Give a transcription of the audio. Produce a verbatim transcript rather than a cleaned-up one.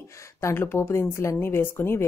దాంట్లో పోపు దినుసులన్నీ వేసుకుని.